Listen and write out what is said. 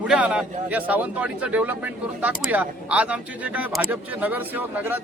पुढे आणा, या सावंतवाडीचं डेव्हलपमेंट करून दाखवूया. आज आमचे जे काय भाजपचे नगरसेवक, नगराध्यक्ष.